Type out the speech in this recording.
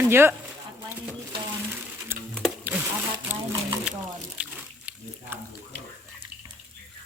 เยอะ พักไว้ในนี้ก่อน เอาพักไว้ในนี้ก่อน